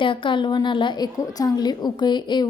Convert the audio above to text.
त्या कालवणाला एक चांगली उकळी येऊ.